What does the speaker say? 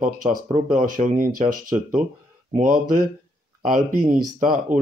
Podczas próby osiągnięcia szczytu młody alpinista